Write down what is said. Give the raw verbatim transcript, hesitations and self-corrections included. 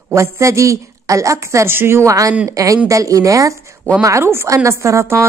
والثدي الأكثر شيوعا عند الإناث، ومعروف أن السرطان.